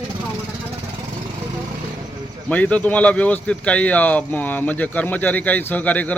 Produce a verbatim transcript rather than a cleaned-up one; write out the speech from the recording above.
मग इथं तुम्हाला व्यवस्थित काही अ, म- म्हणजे कर्मचारी काही सहकार्य करत?